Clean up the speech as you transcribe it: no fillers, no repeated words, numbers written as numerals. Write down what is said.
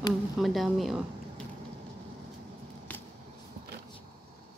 Madami oh.